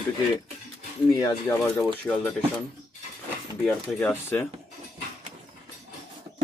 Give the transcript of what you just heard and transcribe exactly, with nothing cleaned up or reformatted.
থেকে নিয়ে আজকে আবার যাবো শিয়ালদা স্টেশন, বিহার থেকে আসছে।